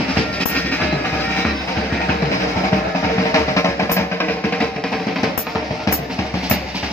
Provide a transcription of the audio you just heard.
(no speech)